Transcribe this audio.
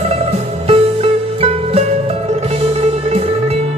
(no speech)